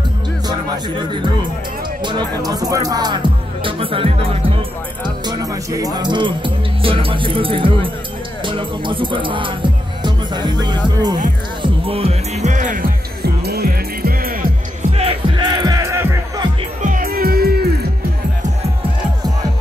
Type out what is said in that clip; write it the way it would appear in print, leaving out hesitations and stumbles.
Suena más chico que luz, vuelo como Superman. Estamos saliendo del club, suena más chico luz, suena más chico que luz, vuelo como Superman. Estamos saliendo del club, subo de nivel, subo de nivel. Next level, every fucking body.